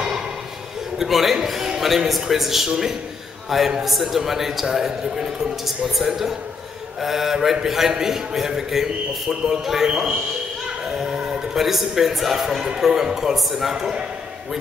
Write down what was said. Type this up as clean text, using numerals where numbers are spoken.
Good morning. My name is Kwezi Shumi. I am the center manager at Mbekweni Community Sports Center. Right behind me, we have a game of football playing on. The participants are from the program called Sinako.